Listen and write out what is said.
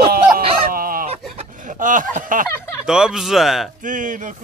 Dobrze! Ty no.